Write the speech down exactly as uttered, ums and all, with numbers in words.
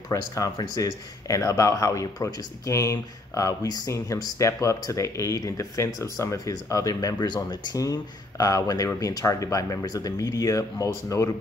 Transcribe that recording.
Press conferences and about how he approaches the game. Uh, we've seen him step up to the aid and defense of some of his other members on the team uh, when they were being targeted by members of the media, most notably.